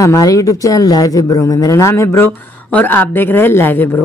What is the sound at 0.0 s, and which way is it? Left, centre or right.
Speech, left.